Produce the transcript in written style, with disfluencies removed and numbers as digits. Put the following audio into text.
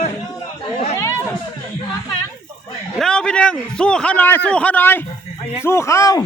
เร็วพี่หนึ่ง สู้เขาหน่อย สู้เขาหน่อย สู้เขา